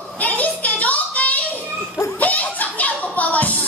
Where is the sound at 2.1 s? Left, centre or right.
Left.